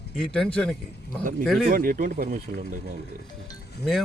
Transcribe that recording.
ఈ టెన్షన్కి మాకు తెలియదు. ఎటువంటి పర్మిషన్లు ఉన్నాయి మామూలుగా? మేము.